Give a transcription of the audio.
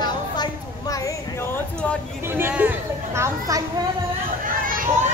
Áo xanh chúng mày nhớ chưa, nhìn này, áo xanh hết đấy.